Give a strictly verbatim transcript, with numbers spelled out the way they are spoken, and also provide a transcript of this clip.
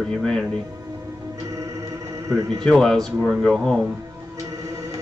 Humanity. But if you kill Asgore and go home,